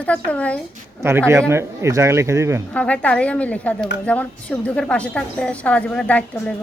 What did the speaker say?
থাকবে ভাই। তাহলে কি আপনি এই জায়গা লিখে দিবেন? হ্যাঁ ভাই, তারই আমি লেখা দেবো, যেমন সুখ দুঃখের পাশে থাকবে, সারা জীবনের দায়িত্ব নেবো।